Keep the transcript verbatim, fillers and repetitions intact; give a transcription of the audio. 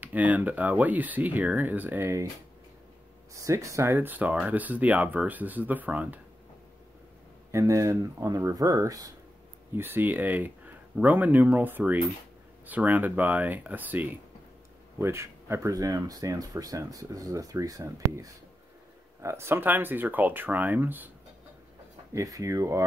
And uh, what you see here is a six-sided star. This is the obverse, this is the front. And then on the reverse, you see a Roman numeral three surrounded by a C, which I presume stands for cents. This is a three cent piece. Uh, sometimes these are called trimes. If you are